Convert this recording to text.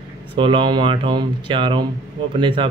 16 ओम, 8 ओम, 4 ओम, वो अपने हिसाब।